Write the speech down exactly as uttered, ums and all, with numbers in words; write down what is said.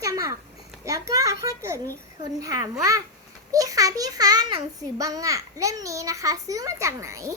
จะบอกแล้วก็ถ้าเกิดมีคนถามว่า พี่คะพี่คะหนังสือบังงะเล่มนี้นะคะ ซื้อมาจากไหน